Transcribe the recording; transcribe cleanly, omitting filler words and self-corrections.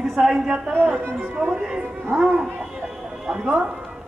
సాయం చేస్తారో చూసుకోమని. అదిగో.